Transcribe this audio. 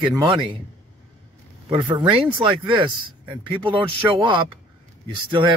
Money. But if it rains like this and people don't show up, you still have